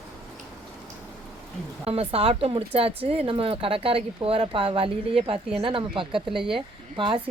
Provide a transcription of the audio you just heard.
நம்ம சாப்பிட்டு முடிச்சாச்சு. நம்ம கடற்கரைக்கு போகிற வழியிலேயே பார்த்தீங்கன்னா நம்ம பக்கத்துலேயே பாசி.